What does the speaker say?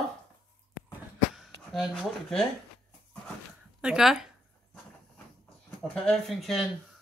Then what you do? Okay. I put everything in.